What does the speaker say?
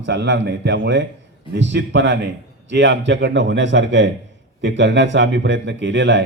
चालणार नाही. त्यामुळे निश्चितपणाने जे आमच्याकडनं होण्यासारखं आहे ते करण्याचा आम्ही प्रयत्न केलेला आहे.